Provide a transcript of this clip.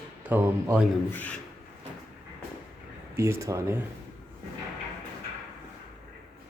Tamam, Aynanur. Bir tane.